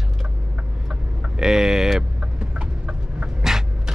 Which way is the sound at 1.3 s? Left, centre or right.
Centre.